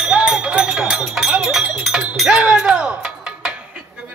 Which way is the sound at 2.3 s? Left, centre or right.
Centre.